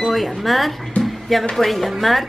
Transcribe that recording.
Puedo llamar, ya me pueden llamar.